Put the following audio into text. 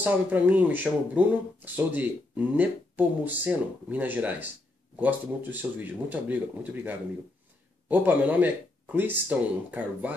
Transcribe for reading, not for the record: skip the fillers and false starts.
Salve pra mim, me chamo Bruno, sou de Nepomuceno, Minas Gerais. Gosto muito dos seus vídeos. Muito obrigado, amigo. Opa, meu nome é Cliston Carvalho.